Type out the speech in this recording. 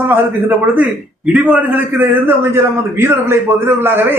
இருக்கின்ற பொழுது இடிபாடுகளுக்கு இருந்து அவங்க செய்றாங்க, அந்த வீரர்களை வீரர்களாகவே.